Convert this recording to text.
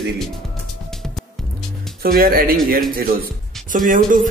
Easily. So we are adding here zeros. So we have to